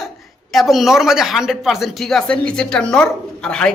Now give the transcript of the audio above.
এবং নর্মালি 100% ঠিক আছে, নিচেরটা নর আর হাই।